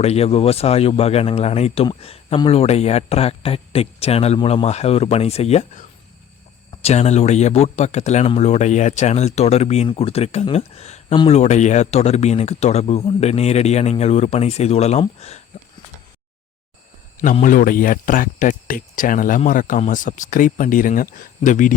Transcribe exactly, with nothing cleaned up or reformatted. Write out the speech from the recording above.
விவசாய உபகரணங்கள் அனைத்தும் நம்மளுடைய tractor tech channel மூலமாக விற்பனை செய்ய சேனலுடைய போட் பக்கத்தில் நம்மளுடைய சேனல் தொடர்பு எண் கொடுத்துருக்காங்க. நம்மளுடைய தொடர்பு எண்ணுக்கு தொடர்பு கொண்டு நேரடியாக நீங்கள் விற்பனை செய்து கொள்ளலாம். நம்மளுடைய டிராக்டர் டெக் சேனலை மறக்காமல் சப்ஸ்கிரைப் பண்ணிடுங்க. இந்த வீடியோ.